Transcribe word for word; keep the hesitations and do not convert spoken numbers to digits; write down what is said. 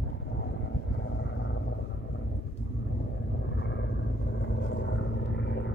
(no speech)